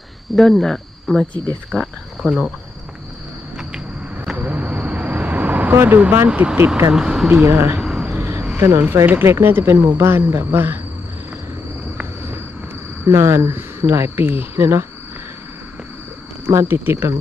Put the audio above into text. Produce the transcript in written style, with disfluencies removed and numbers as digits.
どんな街ですかこの ก็ดูบ้านติดๆกันดีนะคะ ถนนซอยเล็กๆ น่าจะเป็นหมู่บ้านแบบว่า นานหลายปีเนาะ บ้านติดๆแบบ